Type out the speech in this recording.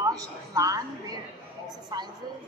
Plan where exercises.